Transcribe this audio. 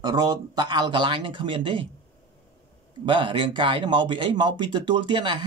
រតអាល់កាឡាញហ្នឹងគ្មានទេ។ បាទ រាងកាយហ្នឹងមកពីអី? មកពីទទួលទានអា